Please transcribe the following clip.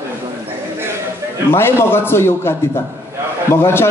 माये मोगाचो येवकार दिता. मोगाच्या.